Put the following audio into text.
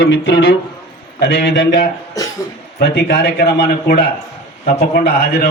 మిత్రుడు, అదేవిధంగా ప్రతి కార్యక్రమానికి కూడా తప్పకుండా హాజరు.